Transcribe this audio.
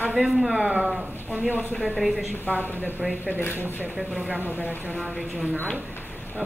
Avem 1134 de proiecte depuse pe program operațional regional.